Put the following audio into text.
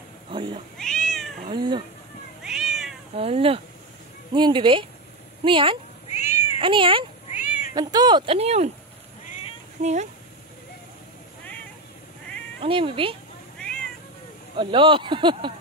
Hala. Hala. Hala. Ano yun, bebe? Ano yan? Ano yan? Bantot! Ano yun? Ano yun? Ano yun, bebe? Hala.